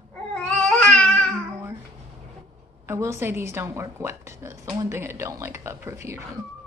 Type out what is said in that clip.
More. I will say these don't work wet. That's the one thing I don't like about Profusion.